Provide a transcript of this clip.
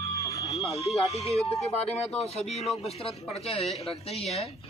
हम हल्दी घाटी के युद्ध के बारे में तो सभी लोग विस्तृत परिचय रखते ही हैं।